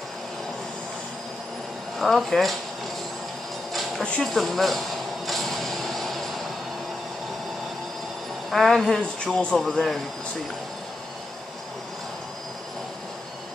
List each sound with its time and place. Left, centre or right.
2.0 s speech: centre
4.2 s a sound: centre
8.5 s speech: centre